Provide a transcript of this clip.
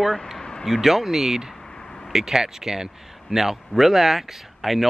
You don't need a catch can. Now, relax. I know.